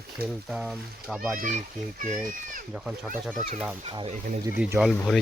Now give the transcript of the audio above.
খেলতাম কাবাডি, ক্রিকেট যখন ছোট ছোট ছিলাম। আর এখানে যদি জল ভরে।